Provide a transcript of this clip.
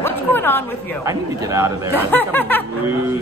What's going on with you? I need to get out of there. I think I'm losing.